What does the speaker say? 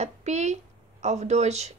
P, auf Deutsch.